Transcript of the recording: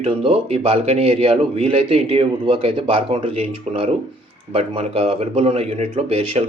ఉందో ఈ బాల్కనీ ఏరియాలో వీలైతే interior wood work అయితే బార్ కౌంటర్ చేయించుకున్నారు. బట్ మనకు అవైలబుల్ ఉన్న యూనిట్లో బేర్షల్.